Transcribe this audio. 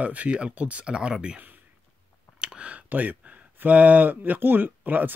في القدس العربي. طيب، فيقول رائد.